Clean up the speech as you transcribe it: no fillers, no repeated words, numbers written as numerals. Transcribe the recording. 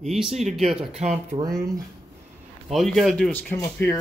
Easy to get a comped room. All you got to do is come up here.